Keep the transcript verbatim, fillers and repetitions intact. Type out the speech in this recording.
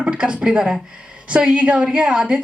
ಕರ್ಸ್ಬಿಟ್ಟಿದ್ದಾರೆ. So ಈಗ ಅವ್ರಿಗೆ ಅದೇ.